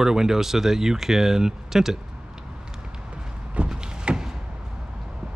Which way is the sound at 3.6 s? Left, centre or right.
Right.